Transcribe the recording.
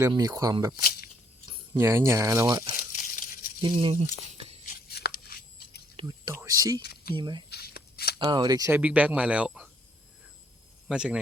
เริ่มมีความแบบ หยาหยาแล้วอะ นิดนึง ดูโตชิมีไหม อ้าวเด็กชายบิ๊กแบ็กมาแล้ว มาจากไหน